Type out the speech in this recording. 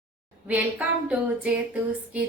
Welcome to Chetu's.